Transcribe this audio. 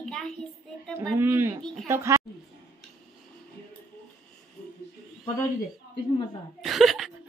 का हिस्से तो तो खा। कटोरी दे, इसमें मत लगा।